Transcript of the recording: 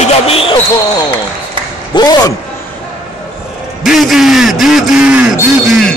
Da Bine, bun! Didi, Didi, Didi!